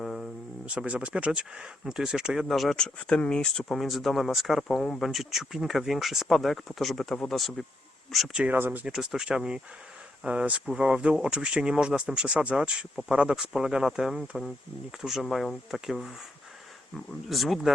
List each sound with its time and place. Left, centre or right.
0.0 s a sound: centre
0.6 s speech: right
1.8 s speech: centre
2.5 s speech: centre
2.7 s speech: left
3.5 s speech: centre
3.8 s speech: centre
8.5 s speech: right
8.9 s speech: centre
10.2 s speech: right; by 16.1 s centre
17.2 s speech: centre